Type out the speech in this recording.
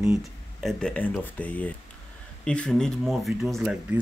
Need at the end of the year. If you need more videos like this,